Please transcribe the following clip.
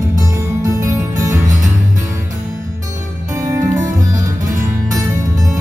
(no speech)